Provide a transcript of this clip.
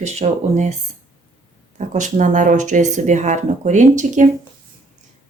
Пішов униз. Також вона нарощує собі гарно корінчики.